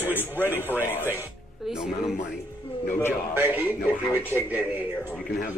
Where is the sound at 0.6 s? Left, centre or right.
Left.